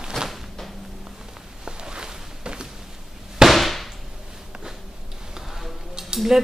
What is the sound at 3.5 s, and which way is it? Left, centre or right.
Firecracker, centre.